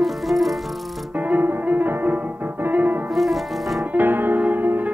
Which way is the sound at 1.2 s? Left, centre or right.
Right.